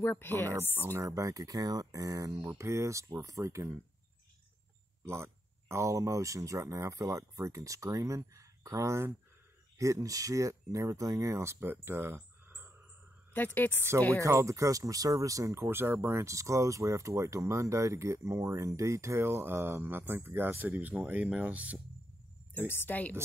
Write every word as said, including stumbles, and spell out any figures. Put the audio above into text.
We're pissed. On our, on our bank account, and we're pissed. We're freaking like all emotions right now. I feel like freaking screaming, crying, hitting shit, and everything else. But uh, That's it's scary. so We called the customer service, and of course our branch is closed. We have to wait till Monday to get more in detail. Um, I think the guy said he was gonna email us the statement.